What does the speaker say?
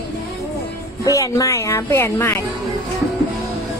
เปลี่ยนใหม่อ่ะ เปลี่ยนใหม่